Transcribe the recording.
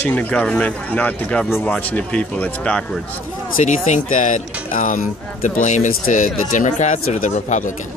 The government, not the government watching the people. It's backwards. So do you think that the blame is to the Democrats or to the Republicans?